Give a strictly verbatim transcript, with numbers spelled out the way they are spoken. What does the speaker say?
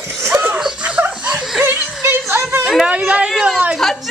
No, you gotta do it like.